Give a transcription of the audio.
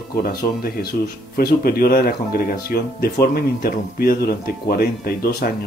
Corazón de Jesús. Fue superiora de la congregación de forma ininterrumpida durante 42 años.